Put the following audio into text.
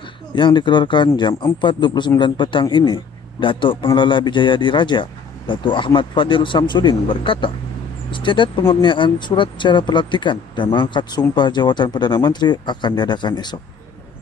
Yang dikeluarkan jam 4.29 petang ini, Datuk Pengelola Bijaya Diraja, Datuk Ahmad Fadil Shamsuddin berkata, istiadat pengurniaan surat cara pelantikan dan mengangkat sumpah jawatan Perdana Menteri akan diadakan esok.